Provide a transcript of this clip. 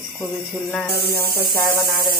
इसको भी छीलना है। अब यहाँ पर चाय बना रहे हैं।